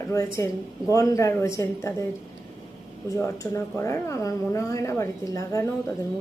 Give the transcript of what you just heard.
রয়েছেন, গণরা রয়েছেন, তাদের পুজো অর্চনা করার আমার মনে হয় না বাড়িতে লাগানো তাদের।